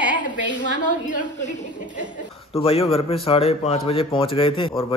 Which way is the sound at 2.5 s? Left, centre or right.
Centre.